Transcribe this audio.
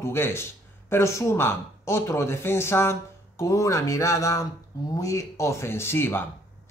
Portugués, pero suma otro defensa con una mirada muy ofensiva.